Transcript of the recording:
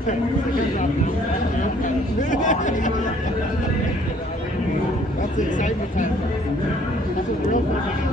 That's the excitement time. That's what real fun.